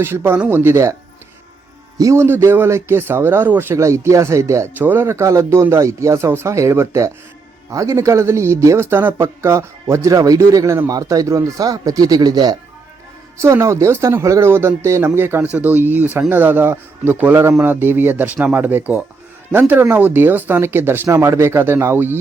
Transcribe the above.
ಶಿಲ್ಪವನ್ನು ಹೊಂದಿದೆ. ಈ ಒಂದು ದೇವಾಲಯಕ್ಕೆ ಸಾವಿರಾರು ವರ್ಷಗಳ ಇತಿಹಾಸ ಇದೆ. ಚೋಳರ ಕಾಲದ್ದು ಒಂದು ಇತಿಹಾಸವೂ ಸಹ ಹೇಳ್ಬರುತ್ತೆ. ಆಗಿನ ಕಾಲದಲ್ಲಿ ಈ ದೇವಸ್ಥಾನ ಪಕ್ಕ ವಜ್ರ ವೈಡೂರ್ಯಗಳನ್ನು ಮಾರ್ತಾ ಇದ್ರು ಅಂತ ಸಹ ಪ್ರತೀತಿಗಳಿದೆ. ಸೊ ನಾವು ದೇವಸ್ಥಾನ ಒಳಗಡೆ ಹೋದಂತೆ ನಮಗೆ ಕಾಣಿಸೋದು ಈ ಸಣ್ಣದಾದ ಒಂದು ಕೋಲಾರಮ್ಮನ ದೇವಿಯ ದರ್ಶನ ಮಾಡಬೇಕು. ನಂತರ ನಾವು ದೇವಸ್ಥಾನಕ್ಕೆ ದರ್ಶನ ಮಾಡಬೇಕಾದ್ರೆ ನಾವು ಈ